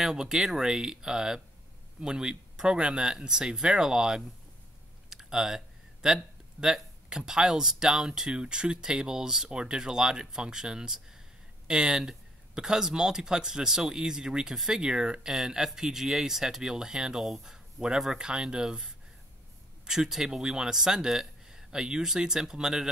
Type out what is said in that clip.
Programmable gate array, when we program that and say Verilog, that compiles down to truth tables or digital logic functions. And because multiplexers are so easy to reconfigure and FPGAs have to be able to handle whatever kind of truth table we want to send it, usually it's implemented.